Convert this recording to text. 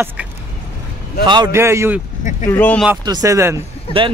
How dare you to roam after 7? Then.